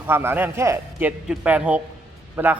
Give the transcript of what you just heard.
ความหนาแน่นแค่ 7.86 เวลา